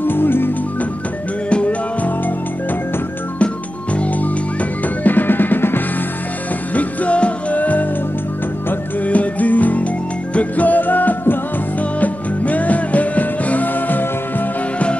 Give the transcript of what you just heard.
לי מעולם. מתעורר, את לידי, וכל הפחד נעלם.